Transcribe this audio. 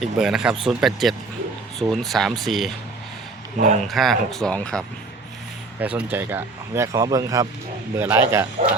อีกเบอร์นะครับ 087 034 1562 ครับ ใครสนใจก็แวะเข้ามาเบิ่งครับ เบอร์ไลน์ก็ต